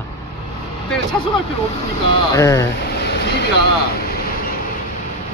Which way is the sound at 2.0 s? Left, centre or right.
Centre.